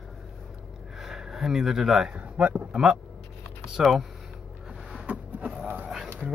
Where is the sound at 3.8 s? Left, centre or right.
Centre.